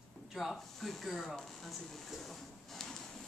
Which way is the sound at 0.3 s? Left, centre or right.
Centre.